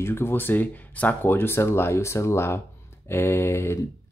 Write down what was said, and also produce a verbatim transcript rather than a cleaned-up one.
Que você sacode o celular e o celular é,